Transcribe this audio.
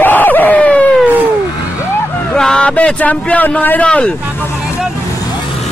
Grabe, champion mga idol.